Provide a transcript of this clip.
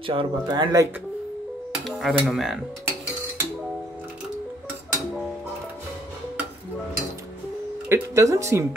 Charvaka, and like, I don't know, man. It doesn't seem